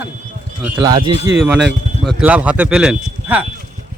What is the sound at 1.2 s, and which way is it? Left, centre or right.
Speech, centre.